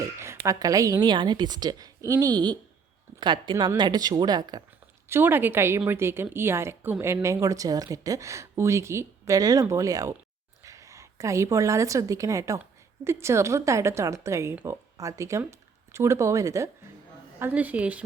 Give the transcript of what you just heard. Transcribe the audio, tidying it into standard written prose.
മക്കളെ, ഇനിയാണ് ട്വിസ്റ്റ്. ഇനി ഈ കത്തി നന്നായിട്ട് ചൂടാക്കുക. ചൂടാക്കി കഴിയുമ്പോഴത്തേക്കും ഈ അരക്കും എണ്ണയും കൂടെ ചേർത്തിട്ട് ഉരുകി വെള്ളം പോലെയാവും. കൈ പൊള്ളാതെ ശ്രദ്ധിക്കണം കേട്ടോ. ഇത് ചെറുതായിട്ട് തണുത്ത് കഴിയുമ്പോൾ, അധികം ചൂട് പോവരുത്. അതിനുശേഷം.